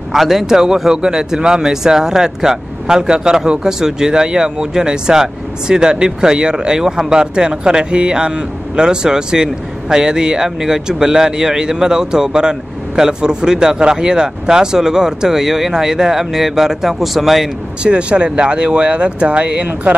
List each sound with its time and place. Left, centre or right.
0.1 s speech: centre
17.8 s speech: right